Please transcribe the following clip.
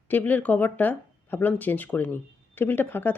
টেবিলের কভারটা ভাবলাম চেঞ্জ করে নিই। টেবিলটা ফাঁকা।